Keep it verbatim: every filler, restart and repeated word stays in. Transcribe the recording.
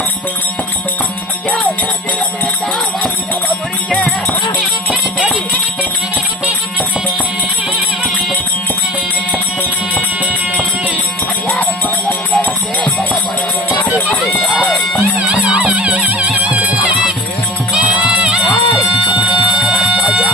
ஐயா, வீர தீரம் இருந்தா வாங்கி முடிங்க. ஐயா,